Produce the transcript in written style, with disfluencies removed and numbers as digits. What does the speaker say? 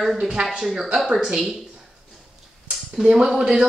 To capture your upper teeth. Then we will do the